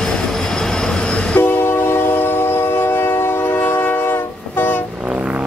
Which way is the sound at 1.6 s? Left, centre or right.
Left.